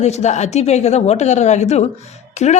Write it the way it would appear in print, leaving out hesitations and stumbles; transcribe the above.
ದೇಶದ ಅತಿ ವೇಗದ ಓಟಗಾರರಾಗಿದ್ದು, ಕ್ರೀಡಾ.